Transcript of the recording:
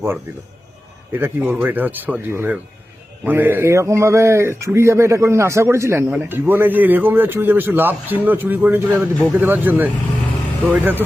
উপহার দিল। এটা কি বলবো, এটা হচ্ছে আমার জীবনের মানে এরকম ভাবে চুরি যাবে এটা কোনোদিন আশা করেছিলেন? মানে জীবনে যে এরকম যে চুরি যাবে, শুধু লাভ চিহ্ন চুরি করে নিয়ে চলে যাবে বউকে দেওয়ার জন্য, তো এটা তো।